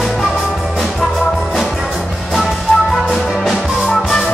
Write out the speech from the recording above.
(no speech)